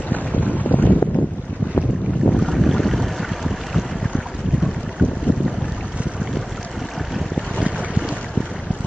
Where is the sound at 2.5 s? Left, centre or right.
Centre.